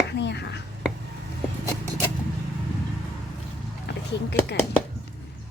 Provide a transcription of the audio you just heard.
นี่ค่ะ เอาไปทิ้งไกลๆ